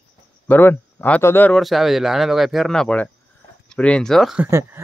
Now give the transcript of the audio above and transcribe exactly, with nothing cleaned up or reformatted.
બરોબર? આ તો દર વર્ષે આવે છે એટલે આને તો કાંઈ ફેર ના પડે. પ્રિન્સ હો.